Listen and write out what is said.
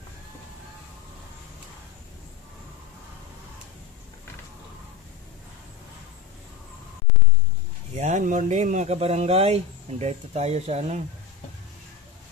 Yan, morning mga kabarangay. Nandito tayo sa ano,